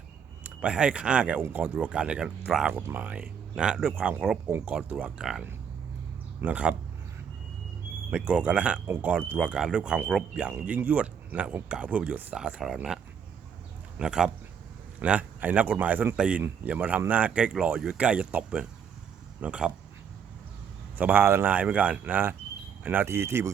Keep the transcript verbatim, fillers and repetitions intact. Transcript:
ไปให้ค่าแก่องค์กรตุลาการในการตรากฎหมายนะด้วยความเคารพองค์กรตุลาการ นะครับ ไม่โกรธกันนะฮะองค์กรตุลาการด้วยความเคารพอย่างยิ่งยวดนะผมกล่าวเพื่อประโยชน์สาธารณะ นะครับ นะไอ้นักกฎหมายส้นตีน อย่ามาทำหน้าเก๊กหล่ออยู่ใกล้จะตบเลย นะครับ สภาทนายเหมือนกันนะไอ้นาทีที่ปรึก